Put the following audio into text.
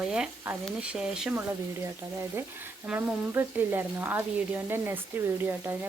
അതിന് ശേഷമുള്ള വീഡിയോ കേട്ടോ. അതായത് നമ്മൾ മുമ്പ് ഇട്ടില്ലായിരുന്നു ആ വീഡിയോന്റെ നെക്സ്റ്റ് വീഡിയോ കേട്ടോ. അതിനെ.